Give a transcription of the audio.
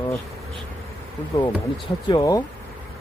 꿀도 많이 찼죠.